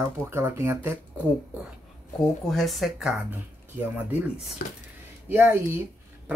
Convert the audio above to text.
Porque ela tem até coco, coco ressecado, que é uma delícia. E aí,